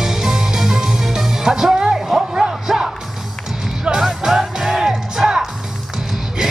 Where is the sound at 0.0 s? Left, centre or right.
Centre.